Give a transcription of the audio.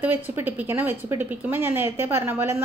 വെച്ച് പിടിപ്പിക്കണം. വെച്ച് പിടിപ്പിക്കുമ്പോൾ ഞാൻ നേരത്തെ പറഞ്ഞ പോലെ.